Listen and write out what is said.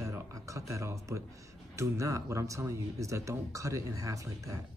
I cut that off, but do not, what I'm telling you is that don't cut it in half like that.